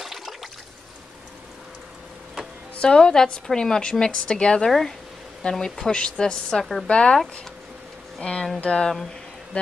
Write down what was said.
So that's pretty much mixed together. Then we push this sucker back, and